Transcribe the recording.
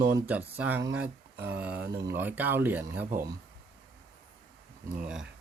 นวนจัดสร้างน่า109เหรียญครับผม นี่ไง